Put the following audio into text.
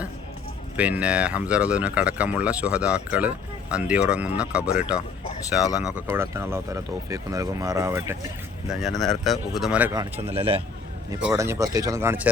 പിന്നെ ഹംസ റളിയല്ലാഹു അടക്കമുള്ള ശുഹദാക്കൾ അന്തി ഉറങ്ങുന്ന ഖബർ കേട്ടോ. ഇൻഷാ അല്ലാഹ് നിങ്ങൾക്കൊക്കെ ഇവിടെ എത്താൻ അല്ലാഹു തആല തൗഫീഖ് നൽകുമാറാവട്ടെ. ഞാൻ നേരത്തെ ഉഹുദ് മല കാണിച്ചൊന്നുമില്ല അല്ലേ? ഇനിയിപ്പോൾ ഇവിടെ ഇനി പ്രത്യേകിച്ചൊന്നും കാണിച്ചു.